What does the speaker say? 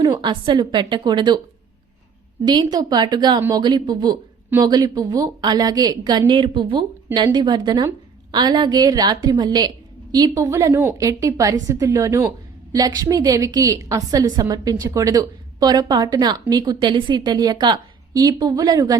అస్సలు పెట్టకూడదు. దీంతో పాటుగా మొగలి పువ్వు, అలాగే గన్నేరు పువ్వు, నందివర్ధనం, అలాగే రాత్రి మల్లె ఈ పువ్వులను ఎట్టి పరిస్థితుల్లోనూ లక్ష్మీదేవికి అస్సలు సమర్పించకూడదు. పొరపాటున మీకు తెలిసి తెలియక ఈ పువ్వులను